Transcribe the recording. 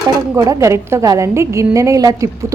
కూడా గరిటతో కాదండి, గిన్నెనే ఇలా తిప్పుతూ.